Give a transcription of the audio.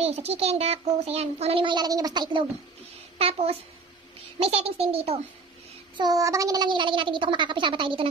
Sa chicken, duck, goose, ayan. Kung ano yung mga ilalagay nyo, basta itlog. Tapos, may settings din dito. So, abangan nyo na lang yung ilalagay natin dito kung makakapisa ba tayo dito ng